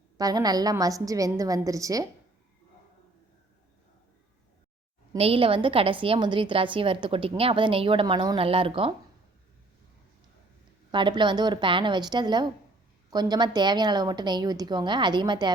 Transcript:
பாருங்கள், நல்லா மசிஞ்சு வெந்து வந்துருச்சு. நெய்யில் வந்து கடைசியாக முந்திரி திராட்சையை வறுத்து கொட்டிக்கங்க. அப்போ தான் நெய்யோட மணமும் நல்லாயிருக்கும். அடுப்பில் வந்து ஒரு பேனை வச்சுட்டு அதில் கொஞ்சமாக தேவையான அளவு மட்டும் நெய் ஊற்றிக்கோங்க. அதிகமாக.